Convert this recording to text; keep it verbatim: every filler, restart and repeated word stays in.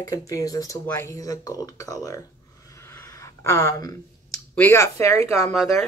Confused as to why he's a gold color. Um, we got Fairy Godmother.